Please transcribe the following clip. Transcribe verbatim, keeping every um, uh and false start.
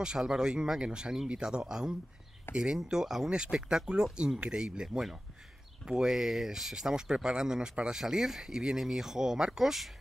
Álvaro Inma, que nos han invitado a un evento, a un espectáculo increíble. Bueno, pues estamos preparándonos para salir y viene mi hijo Marcos.